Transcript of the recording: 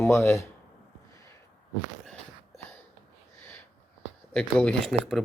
Немає екологічних.